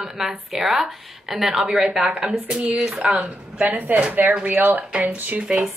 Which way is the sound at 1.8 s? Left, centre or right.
Right.